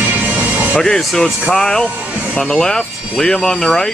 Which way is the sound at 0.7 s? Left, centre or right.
Centre.